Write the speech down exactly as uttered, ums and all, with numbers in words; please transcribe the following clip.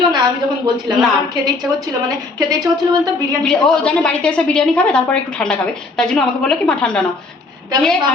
না, আমি যখন বলছিলাম না। আমার খেতে ইচ্ছা করছিল, মানে খেতে ইচ্ছা করছিল বলতে বিরিয়ানি। বিরিয়া- ও জানে বাড়িতে এসে বিরিয়ানি খাবে, তারপরে একটু ঠান্ডা খাবে, তাই জন্য আমাকে বললো কি মা ঠান্ডা নাও। দিয়ে।